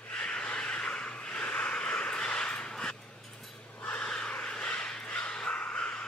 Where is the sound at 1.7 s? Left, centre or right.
Left.